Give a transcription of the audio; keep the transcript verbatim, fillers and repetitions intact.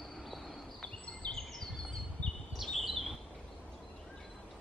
(no speech)